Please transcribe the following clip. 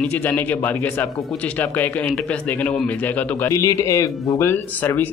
नीचे जाने के बाद गाइस आपको कुछ इस टाइप का एक इंटरफेस देखने को मिल जाएगा। तो delete a Google service.